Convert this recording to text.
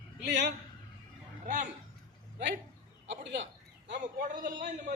இல்லையா? RAM, right? அப்படிதான் நாம போடுறதெல்லாம் இந்த மாதிரி.